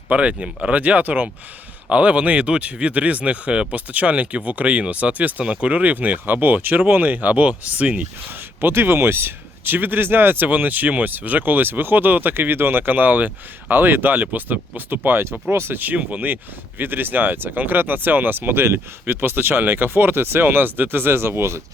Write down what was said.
Переднім радіатором. Але вони йдуть від різних постачальників в Україну. Соответственно, кольори в них або червоний, або синій. Подивимось, чи відрізняються вони чимось. Вже колись виходило таке відео на каналі, але і далі поступають вопросы, чим вони відрізняються. Конкретно це у нас модель від постачальника Forte, це у нас ДТЗ завозить.